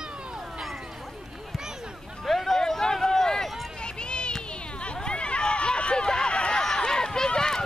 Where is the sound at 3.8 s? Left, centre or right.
Left.